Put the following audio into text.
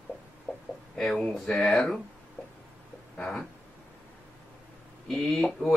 é 1, 0, tá? E o